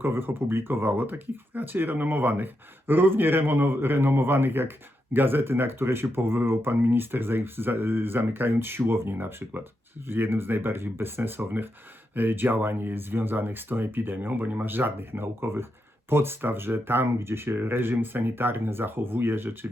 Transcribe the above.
Opublikowało, takich raczej renomowanych, równie renomowanych jak gazety, na które się powoływał pan minister, zamykając siłownię na przykład. Jednym z najbardziej bezsensownych działań związanych z tą epidemią, bo nie ma żadnych naukowych podstaw, że tam, gdzie się reżim sanitarny zachowuje rzeczywiście.